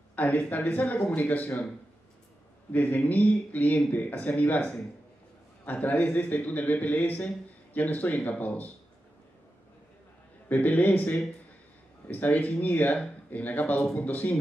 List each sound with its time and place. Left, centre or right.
0.1 s a man's voice: left
2.7 s a man's voice: left
10.5 s a man's voice: left